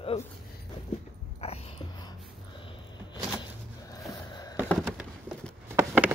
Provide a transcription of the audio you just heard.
Oh.